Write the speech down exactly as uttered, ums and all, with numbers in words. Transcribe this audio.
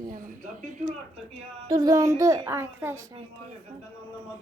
Bir dur artık ya. Dur, dondu arkadaşlar telefon. Ben anlamadım.